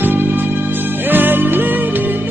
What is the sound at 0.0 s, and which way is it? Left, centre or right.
Music, right.